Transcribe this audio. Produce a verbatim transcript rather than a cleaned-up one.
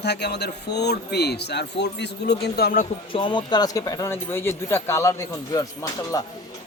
থাকে আমাদের four piece, আর four পিসগুলো কিন্তু আমরা খুব চমৎকার আজকে প্যাটার্নে দিব। এই যে দুইটা কালার দেখুন ভিউয়ার্স, মাশাআল্লাহ।